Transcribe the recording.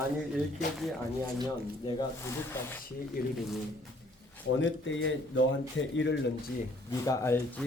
만일 일깨지 아니하면 내가 도둑같이 이르리니 어느 때에 너한테 이를는지 네가 알지.